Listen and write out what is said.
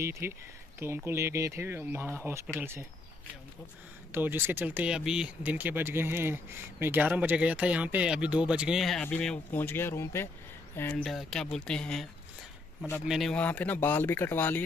थी तो उनको ले गए थे वहाँ हॉस्पिटल से उनको, तो जिसके चलते अभी दिन के बज गए हैं, मैं 11 बजे गया था यहाँ पे, अभी 2 बज गए हैं। अभी मैं पहुँच गया रूम पे। एंड क्या बोलते हैं, मतलब मैंने वहाँ पे ना बाल भी कटवा लिए।